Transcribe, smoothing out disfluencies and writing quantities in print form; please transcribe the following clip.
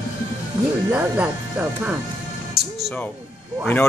You love that stuff, huh? So, we know.